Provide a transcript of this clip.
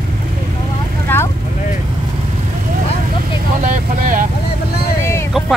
Đâu? Pha lê, pha lê à? Cốc pha.